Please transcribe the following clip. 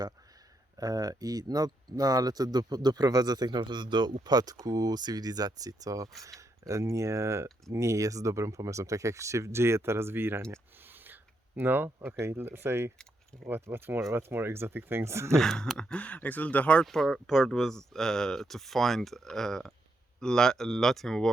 I no ale to doprowadza tak naprawdę do upadku cywilizacji, co nie jest dobrym pomysłem, tak jak się dzieje teraz w Iranie. No, okej, say what more exotic things. Actually, the hard part was to find Latin.